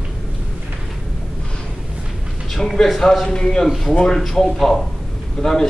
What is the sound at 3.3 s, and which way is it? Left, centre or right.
Speech, left.